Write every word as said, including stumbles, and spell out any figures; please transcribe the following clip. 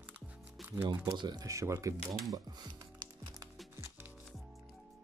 Vediamo un po' se esce qualche bomba.